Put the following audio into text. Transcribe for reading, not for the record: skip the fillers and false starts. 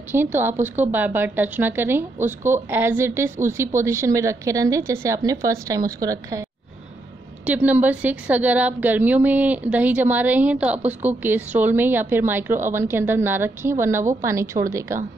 रखें तो आप उसको बार बार टच ना करें, उसको as it is उसी पोजीशन में रखे रहने दें जैसे आपने फर्स्ट टाइम उसको रखा है। टिप नंबर 6, अगर आप गर्मियों में दही जमा रहे हैं तो आप उसको केसरोल में या फिर माइक्रो ओवन के अंदर ना रखें, वरना वो पानी छोड़ देगा।